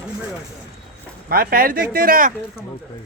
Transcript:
भाई, पैर देख तेरा।